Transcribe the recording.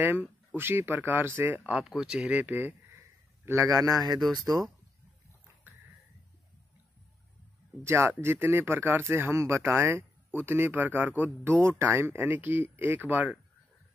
Same उसी प्रकार से आपको चेहरे पे लगाना है दोस्तों। जितने प्रकार से हम बताएं उतने प्रकार को 2 टाइम, यानी कि एक बार।